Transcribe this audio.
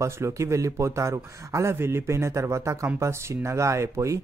లోకి వెళ్ళిపోతారు. అలా వెళ్ళిపోయిన తర్వాత కంపాస్ చిన్నగా అయిపోయి.